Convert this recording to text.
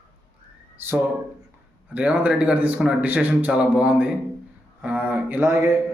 So Revanth Reddy గారు తీసుకున్న decision చాలా బాగుంది. ఇలాగే.